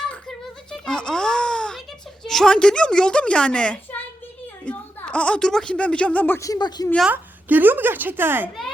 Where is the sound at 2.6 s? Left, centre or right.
Centre.